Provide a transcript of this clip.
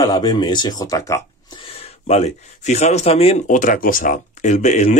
La BMSJK. Vale, fijaros también otra cosa, el